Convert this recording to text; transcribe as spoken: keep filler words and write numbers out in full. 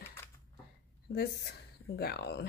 This gone.